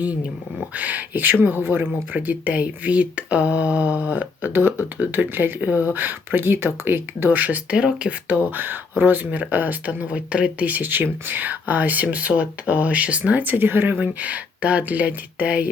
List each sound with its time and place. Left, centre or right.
0.8 s speech: right
4.9 s speech: right
5.3 s speech: right
7.3 s speech: right
8.4 s speech: right